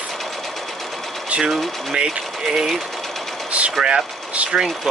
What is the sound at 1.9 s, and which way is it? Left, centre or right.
Speech, centre.